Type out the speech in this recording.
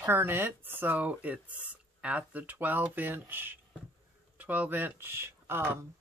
Turn it so it's at the 12 inch.